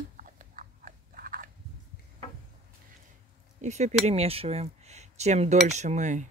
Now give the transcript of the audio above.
И все перемешиваем. Чем дольше мы